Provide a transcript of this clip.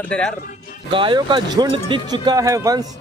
यार गायों का झुंड दिख चुका है वंश।